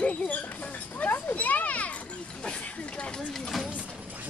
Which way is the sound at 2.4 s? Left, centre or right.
Centre.